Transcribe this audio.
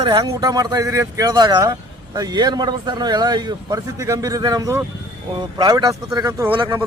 Sir, ಹೆಂಗೆ ಊಟ ಮಾಡ್ತಾ ಇದೀರಿ ಅಂತ ಕೇಳಿದಾಗ, ನಾವು ಏನು ಮಾಡ್ಬೇಕು ಸರ್, ನಾವು ಎಲ್ಲ ಈಗ ಪರಿಸ್ಥಿತಿ ಗಂಭೀರ ಇದೆ ನಮ್ಮದು. ಪ್ರೈವೇಟ್ ಆಸ್ಪತ್ರೆಗಂತೂ ಹೋಗ್ಲಕ್ಕೆ ನಮ್ಮದು.